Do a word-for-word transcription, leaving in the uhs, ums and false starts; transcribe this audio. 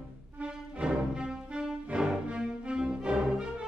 (no speech)